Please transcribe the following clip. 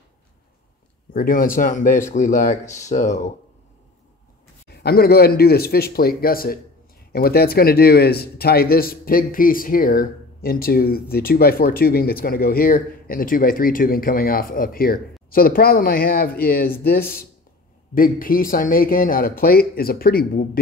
We're doing something basically like so. I'm going to go ahead and do this fishplate gusset. And what that's going to do is tie this big piece here into the 2x4 tubing that's going to go here and the 2x3 tubing coming off up here. So the problem I have is this big piece I'm making out of plate is a pretty